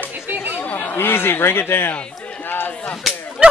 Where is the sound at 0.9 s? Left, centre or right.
Left.